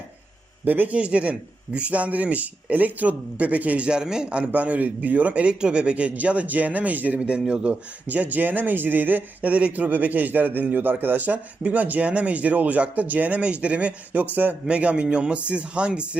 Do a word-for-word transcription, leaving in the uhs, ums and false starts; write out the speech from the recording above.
Bebek ejderin güçlendirilmiş elektro bebek ejder mi? Hani ben öyle biliyorum. Elektro bebek ejder ya da cehennem ejderi mi deniliyordu? Ya cehennem ejderiydi ya da elektro bebek ejder deniliyordu arkadaşlar. Büyük ihtimal cehennem ejderi olacaktır. Cehennem ejderi mi yoksa mega minyon mu? Siz hangisi?